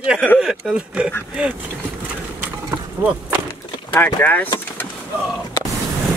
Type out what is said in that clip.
Come on. Alright, guys.